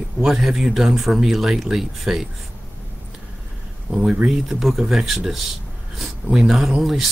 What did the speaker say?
what have you done for me lately faith. When we read the book of Exodus, we not only